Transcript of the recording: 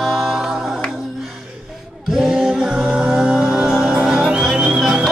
Pena.